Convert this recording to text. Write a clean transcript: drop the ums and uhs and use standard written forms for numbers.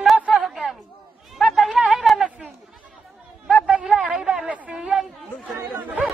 Noo soo hogaamiyey badda Ilaahay baa na siiyey, badda Ilaahay baa na siiyey.